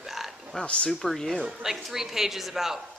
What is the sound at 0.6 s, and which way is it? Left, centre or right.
Speech, left.